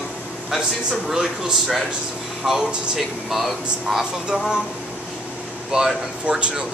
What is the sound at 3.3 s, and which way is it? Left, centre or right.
Speech, centre.